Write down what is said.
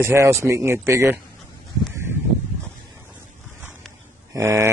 His house, making it bigger.